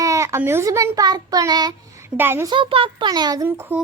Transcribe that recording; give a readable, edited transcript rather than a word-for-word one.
Amusement park पण आहे, dinosaur park पण आहे, अजून खूप.